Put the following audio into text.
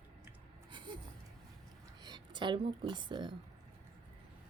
잘 먹고 있어요.